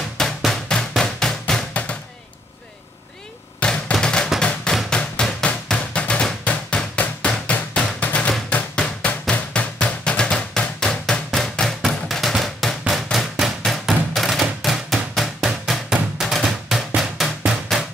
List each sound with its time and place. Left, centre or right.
0.5 s drum: centre
1.7 s a sound: left
3.5 s a sound: centre
3.9 s music: centre
4.8 s drum: centre
6.4 s a sound: centre
7.5 s drum: left; by 13.5 s centre
13.7 s music: centre
17.5 s drum: centre